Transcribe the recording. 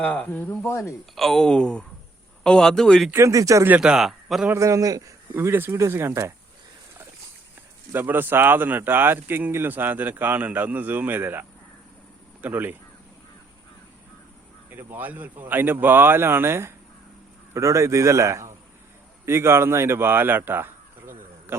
പെരുമ്പാല്. ഓ ഓ, അത് ഒരിക്കലും തിരിച്ചറിയില്ലട്ടാ. പറഞ്ഞ പറഞ്ഞ ഒന്ന് വീഡിയോസ് കണ്ടേ. നമ്മുടെ സാധനം കേട്ടോ. ആർക്കെങ്കിലും സാധനത്തിനെ കാണുന്നുണ്ടോ? ഒന്ന് സൂം ചെയ്ത് തരാം, കണ്ടോളി. അതിന്റെ ബാലാണ് ഇവിടെ. ഇതല്ലേ ഈ കാണുന്ന അതിന്റെ ബാലാട്ടാ.